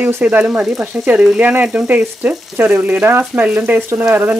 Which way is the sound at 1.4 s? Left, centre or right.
Right.